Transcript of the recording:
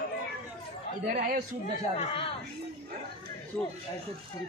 इधर आए, सूट दिखा दो, सूट ऐसे।